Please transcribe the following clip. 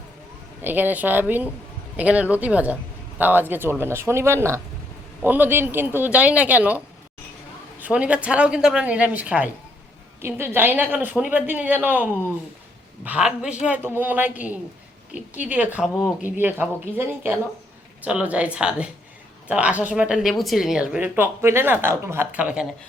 এখানে সয়াবিন, এখানে লতি ভাজা, তাও আজকে চলবে না, শনিবার না, অন্য দিন কিন্তু যাই না কেন, শনিবার ছাড়াও কিন্তু আমরা নিরামিষ খাই, কিন্তু যাই না কেন শনিবার দিনই যেন ভাগ বেশি হয়, তবু মনে হয় কি কি দিয়ে খাবো, কি দিয়ে খাবো, কি জানি কেন। চলো যাই ছাদে, তা আসার সময় একটা লেবু ছিঁড়ে নিয়ে আসবো, একটু টক পেলে না তাও একটু ভাত খাবে এখানে।